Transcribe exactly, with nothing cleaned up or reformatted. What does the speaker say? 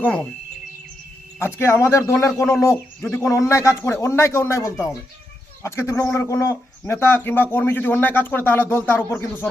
হবে। আজকে আমাদের দলের কোনো লোক যদি কোনো অন্যায় কাজ করে, অন্যায়কে অন্যায় বলতে হবে। আজকে তৃণমূলের কোনো নেতা কিংবা কর্মী যদি অন্যায় কাজ করে, তাহলে দল তার উপর কিন্তু।